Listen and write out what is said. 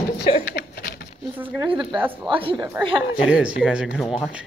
This is going to be the best vlog you've ever had. It is. You guys are going to watch.